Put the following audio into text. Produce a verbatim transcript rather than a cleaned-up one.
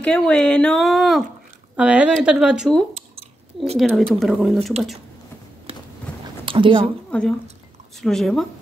¡Qué bueno! A ver, ¿dónde está el chupachú? Ya no he visto un perro comiendo chupachú. Adiós. Adiós. ¿Se lo lleva?